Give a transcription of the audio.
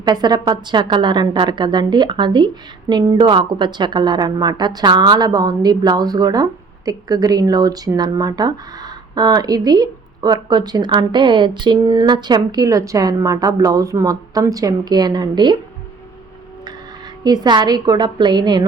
పెసరపచ్చ colour అంటారు కదండి, అది నిండు ఆకుపచ్చ కలర్ అనమాట. చాలా బాగుంది. బ్లౌజ్ కూడా థిక్ గ్రీన్లో వచ్చిందనమాట. ఇది వర్క్ వచ్చింది, అంటే చిన్న చెమ్కీలు వచ్చాయన్నమాట. బ్లౌజ్ మొత్తం చెమ్కీనండి. ఈ శారీ కూడా ప్లెయిన్.